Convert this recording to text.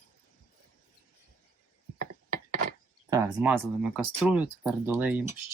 Так, змазали ми каструлю, тепер долиємо.